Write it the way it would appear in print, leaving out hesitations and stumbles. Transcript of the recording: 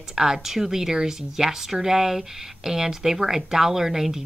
2 liters yesterday, and they were $1.99.